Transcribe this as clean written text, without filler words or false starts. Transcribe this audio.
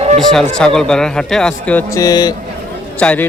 বিশাল ছাগল বেড়ার হাটে। আজকে হচ্ছে 4ই।